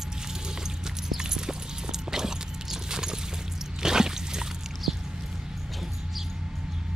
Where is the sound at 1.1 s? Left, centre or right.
Centre.